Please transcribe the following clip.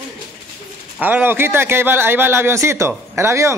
Abre la boquita que ahí va el avioncito. El avión.